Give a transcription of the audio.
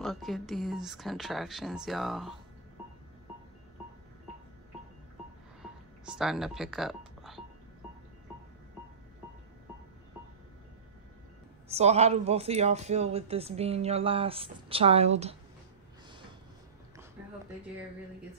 Look at these contractions, y'all. Starting to pick up. So how do both of y'all feel with this being your last child? I hope that Jared really gets